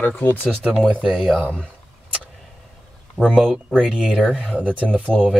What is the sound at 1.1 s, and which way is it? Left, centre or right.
Speech, centre.